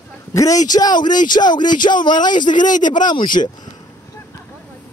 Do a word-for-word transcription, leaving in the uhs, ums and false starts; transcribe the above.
Greičiau, greičiau, greičiau, va leist greitai pramušė.